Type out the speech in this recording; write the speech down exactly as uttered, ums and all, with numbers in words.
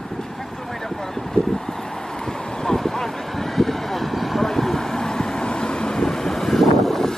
Chaque jour may def. Waaw.